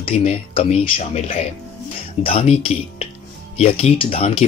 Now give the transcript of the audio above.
में कमी शामिल है। धानी कीट। यह कीट धान की।